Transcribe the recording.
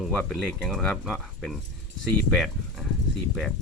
ว่าเป็นเลขหยังนะครับเนาะเป็น48 48